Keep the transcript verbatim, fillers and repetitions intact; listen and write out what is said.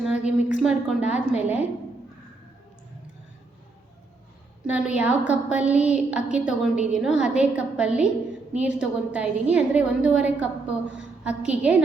ಚೆನ್ನಾಗಿ ಮಿಕ್ಸ್ ಮಾಡ್ಕೊಂಡಾದಮೇಲೆ ನಾನು ಯಾವ ಕಪ್ಪಲ್ಲಿ ಅಕ್ಕಿ ತೊಗೊಂಡಿದ್ದೀನೋ ಅದೇ ಕಪ್ಪಲ್ಲಿ ನೀರು ತೊಗೊತಾ ಇದ್ದೀನಿ. ಅಂದರೆ ಒಂದೂವರೆ ಕಪ್ಪು ಅಕ್ಕಿಗೆ.